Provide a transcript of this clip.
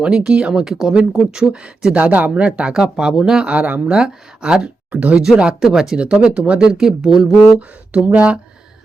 অনেকেই আমাকে কমেন্ট করছো যে দাদা আমরা টাকা পাবো না আর আমরা আর ধৈর্য রাখতে পারছি না। তবে তোমাদেরকে বলবো, তোমরা